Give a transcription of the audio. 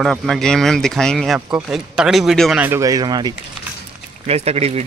थोड़ा अपना गेम वेम दिखाएंगे आपको। एक तगड़ी वीडियो बना दो गाइस हमारी, गाइस तगड़ी वीडियो।